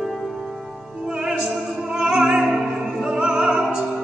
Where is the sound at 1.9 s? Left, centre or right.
Centre.